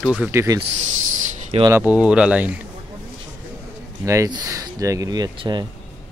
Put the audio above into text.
250 फिल्स ये वाला पूरा line guys. Jacket भी अच्छा है।